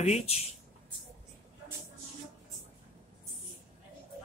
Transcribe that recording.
Річ.